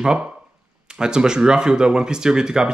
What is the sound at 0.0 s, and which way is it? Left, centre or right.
Speech, centre.